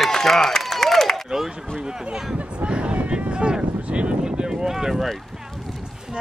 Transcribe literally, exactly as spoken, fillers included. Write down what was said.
Shot. I always agree with the woman. Because even when they're wrong, they're right.